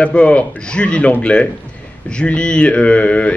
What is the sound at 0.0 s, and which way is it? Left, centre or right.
A man's voice, centre.